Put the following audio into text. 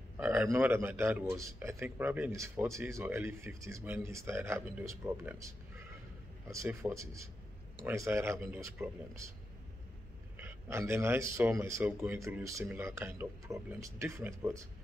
I remember that my dad was, I think, probably in his 40s or early 50s when he started having those problems. I'd say 40s, when he started having those problems. And then I saw myself going through similar kind of problems, different, but